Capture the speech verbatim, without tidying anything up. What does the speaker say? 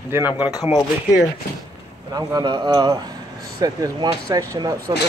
And then I'm gonna come over here and I'm gonna uh, set this one section up so that